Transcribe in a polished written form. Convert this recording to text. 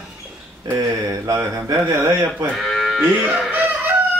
La descendencia de ella, pues, y